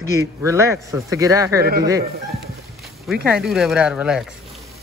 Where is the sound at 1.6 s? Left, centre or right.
Right.